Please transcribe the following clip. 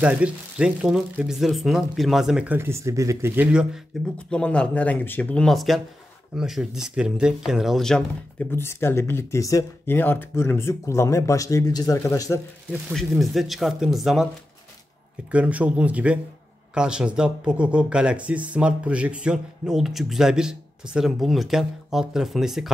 Güzel bir renk tonu ve bizlere sunulan bir malzeme kalitesiyle birlikte geliyor. Ve bu kutlamanın ardından herhangi bir şey bulunmazken hemen şöyle disklerimi de kenara alacağım. Ve bu disklerle birlikte ise yine artık bu ürünümüzü kullanmaya başlayabileceğiz arkadaşlar. Yine poşetimizde çıkarttığımız zaman görmüş olduğunuz gibi karşınızda Pococo Galaxy Smart Projeksiyon, yine oldukça güzel bir tasarım bulunurken alt tarafında ise